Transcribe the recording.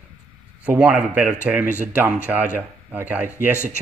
For want of a better term, is a dumb charger. Okay, yes, it